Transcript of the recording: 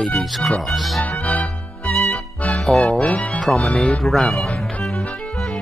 Ladies cross. All promenade round.